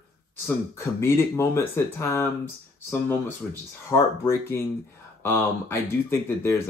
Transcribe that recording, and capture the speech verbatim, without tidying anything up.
Some comedic moments at times. Some moments were just heartbreaking. Um, I do think that there's